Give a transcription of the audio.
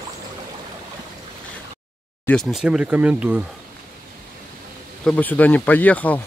Честно, всем рекомендую. Кто бы сюда не поехал.